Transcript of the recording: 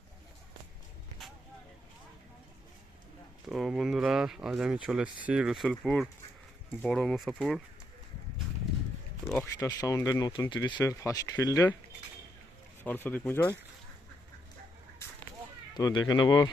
তো বন্ধুরা, আজ আমি চলে এসেছি রসুলপুর বড় মুসাপুর রকস্টার সাউন্ডের নতুন 30-এর ফার্স্ট ফিল্ডে সরস্বতী পুজোয়। তো দেখে নেব।